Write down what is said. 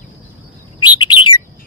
(no speech)